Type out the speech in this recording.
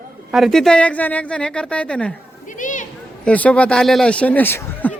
अरे तिथं एक जण एक जण हे करता येते ना. हे सोबत आलेला आहे शनेश.